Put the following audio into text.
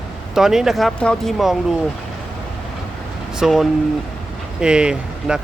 ตอนนี้นะครับเท่าที่มองดู โซน A นะ